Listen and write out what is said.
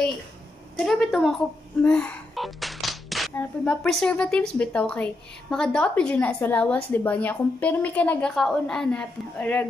Kay kana bitaw mga ano pa, mga preservatives bitaw kay makadaot pa na sa lawas, di ba niya? Kung pirmi ka nagakaon ana,